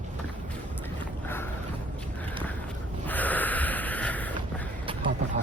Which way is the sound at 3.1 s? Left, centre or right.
Centre.